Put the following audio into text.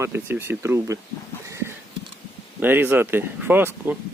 Ці всі труби, нарізати фаску.